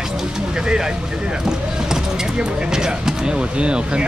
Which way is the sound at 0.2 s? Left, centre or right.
Centre.